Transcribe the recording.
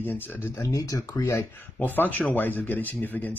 A need to create more functional ways of getting significance.